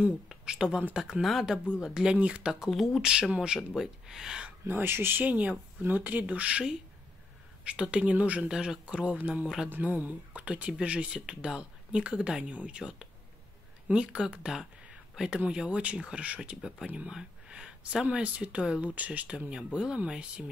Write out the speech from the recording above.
Что вам так надо было, для них так лучше, может быть. Но ощущение внутри души, что ты не нужен даже кровному родному, кто тебе жизнь эту дал, никогда не уйдет. Никогда. Поэтому я очень хорошо тебя понимаю. Самое святое, лучшее, что у меня было, моя семья.